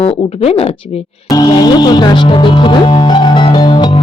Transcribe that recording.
উঠবে, নাচবে। যাই হোক, ওর নাচটা দেখে নাও।